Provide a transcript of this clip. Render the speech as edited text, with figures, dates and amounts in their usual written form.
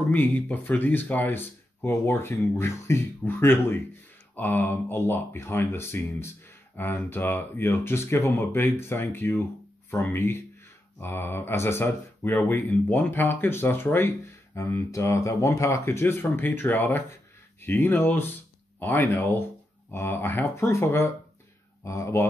Me, but for these guys who are working really, really a lot behind the scenes. And, you know, just give them a big thank you from me. As I said, we are waiting one package, that's right. And that one package is from Patriotic. He knows, I know, I have proof of it. Well,